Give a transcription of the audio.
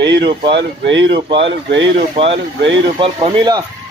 1000 రూపాయలు, 1000 రూపాయలు, 1000 రూపాయలు, 1000 రూపాయలు. ప్రమీల.